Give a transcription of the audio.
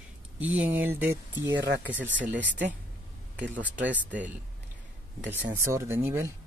Y en el de tierra, que es el celeste, que es los tres del sensor de nivel.